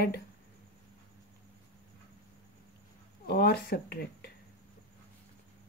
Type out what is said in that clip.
Add or subtract.